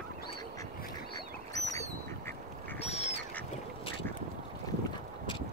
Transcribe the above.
(no speech)